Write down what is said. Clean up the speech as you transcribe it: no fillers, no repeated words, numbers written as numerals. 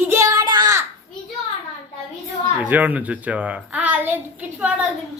విజయవాడ. విజయవాడ అంట, విజయవాడ. విజయవాడ నుంచి వచ్చావా? లేదు, పిచ్చివాడ నుంచి.